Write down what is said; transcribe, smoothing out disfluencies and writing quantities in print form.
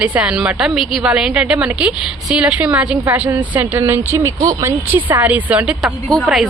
అనమాట. మీకు ఇవాళ ఏంటంటే మనకి శ్రీలక్ష్మి matching fashion centre నుంచి మీకు మంచి శారీస్, అంటే తక్కువ ప్రైస్.